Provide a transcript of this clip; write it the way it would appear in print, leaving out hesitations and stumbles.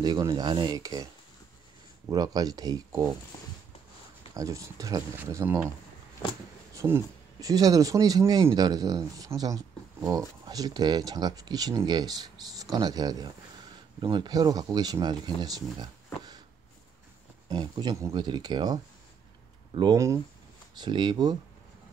이거는 안에 이렇게 우라까지 돼 있고 아주 튼튼합니다. 그래서 뭐 수의사들은 손이 생명입니다. 그래서 항상 뭐 하실 때 장갑 끼시는 게 습관화 돼야 돼요. 이런 걸 페어로 갖고 계시면 아주 괜찮습니다. 예, 꾸준히 공부해 드릴게요. Long sleeve.